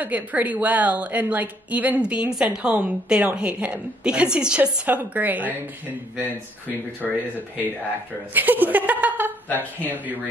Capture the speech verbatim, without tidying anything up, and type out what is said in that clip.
Took it pretty well, and like even being sent home, they don't hate him because he's just so great. I am convinced Queen Victoria is a paid actress. Like, that can't be real.